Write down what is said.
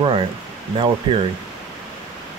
Bryant, now appearing.